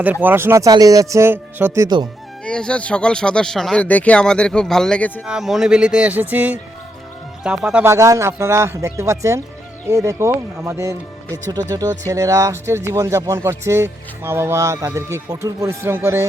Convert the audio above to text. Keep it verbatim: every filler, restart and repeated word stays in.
আমাদের পড়াশোনা চালিয়ে যাচ্ছে। সত্যি তো এসে সকল সদস্য দেখে আমাদের খুব ভালো লেগেছে। মণিবেলিতে এসেছি, চা পাতা বাগান আপনারা দেখতে পাচ্ছেন। এই দেখো আমাদের এই ছোট ছোট ছেলেরা জীবনযাপন করছে, মা বাবা তাদেরকে কঠোর পরিশ্রম করে।